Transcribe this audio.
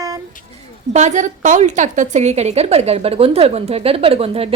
बाजारात पाऊल टाकतात सगळीकडे गडबड गडबड, गोंधळ गोंधळ, गडबड गोंधळ.